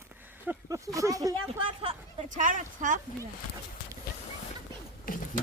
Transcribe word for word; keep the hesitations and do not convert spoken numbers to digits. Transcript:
Jeg prøver at tage dig.